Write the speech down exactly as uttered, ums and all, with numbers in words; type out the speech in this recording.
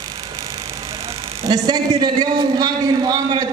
نستنكر اليوم هذه المؤامرة.